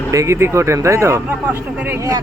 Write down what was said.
ঢেকিতে coated, তাই তো? আমরা কষ্ট করে।